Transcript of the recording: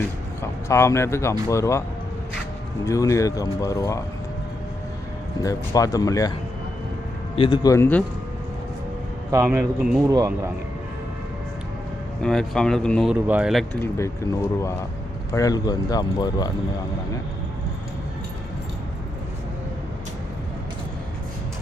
கால் மணி நேரத்துக்கு 50 ரூபா, ஜூனியருக்கு 50 ரூபா. இந்த பார்த்தோம் இல்லையா, இதுக்கு வந்து கால் மணி நேரத்துக்கு 100 ரூபா வாங்குறாங்க. இந்த மாதிரி கால் மணி நேரத்துக்கு 100 ரூபா, எலக்ட்ரிக்கல் பைக்கு 100 ரூபா, பெடலுக்கு வந்து 50 ரூபா, அந்த மாதிரி வாங்குறாங்க.